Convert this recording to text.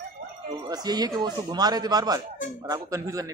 तो बस यही है कि वो उसको घुमा रहे थे बार बार और आपको कंफ्यूज करने।